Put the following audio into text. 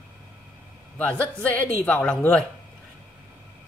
và rất dễ đi vào lòng người.